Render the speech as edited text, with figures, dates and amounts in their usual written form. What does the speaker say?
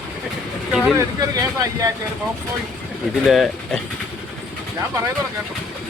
എനിക്കൊരു കേസായി ഈ ആഴ്ച ഒരു ബോക്സ് പോയി. ഇതിൽ ഞാൻ പറയുന്നത് കേട്ടോ.